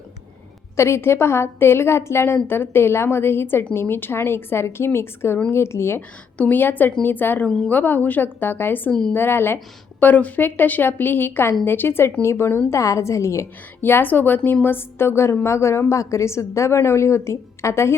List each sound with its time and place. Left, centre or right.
0.8 s a woman's voice: left
6.3 s a woman's voice: left
7.4 s a woman's voice: centre
7.7 s a woman's voice: left
8.9 s a woman's voice: centre
9.1 s a woman's voice: left
10.0 s a woman's voice: left
12.8 s a woman's voice: left
13.8 s a woman's voice: left